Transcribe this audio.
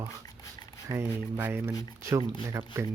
ให้ใบมันชุ่มนะครับเป็น